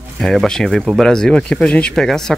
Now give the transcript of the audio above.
Aí a baixinha vem pro Brasil aqui pra gente pegar essa